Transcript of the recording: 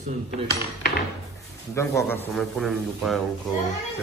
Sunt 3. Dăm cu acasă, mai punem după aia încă o.